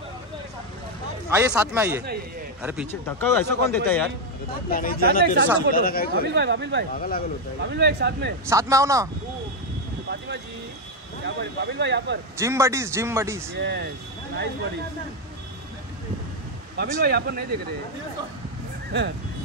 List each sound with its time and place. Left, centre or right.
1.3 s speech: centre
4.6 s speech: left
5.2 s speech: right
5.7 s speech: left
6.2 s speech: right
7.0 s speech: left
7.6 s speech: right
8.5 s speech: centre
10.0 s a sound: right
11.2 s speech: right
12.4 s speech: centre
13.6 s speech: right
16.7 s speech: right
18.9 s speech: right